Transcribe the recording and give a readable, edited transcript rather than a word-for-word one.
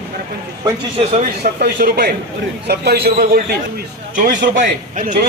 2500, 2600, 2700 रुपये, 2700 रुपये गोल्टी, 24 रुपये, 24.